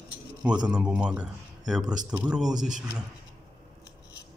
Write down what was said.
Вот она бумага. Я ее просто вырвал здесь уже.